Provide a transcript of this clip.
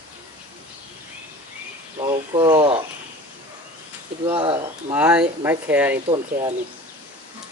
เราก็ คิดว่าไม้แคนี่ต้นแคนี่